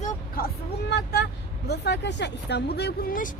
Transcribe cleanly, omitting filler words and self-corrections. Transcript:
Kasrı bulunmakta. Burası arkadaşlar İstanbul'da yapılmış.